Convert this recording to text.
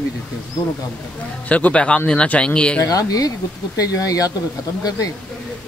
भी देते हैं, दोनों काम करते हैं। सर, कोई पैगाम देना चाहेंगे? पैगाम ये है कि कुत्ते जो हैं या तो ख़त्म कर दें।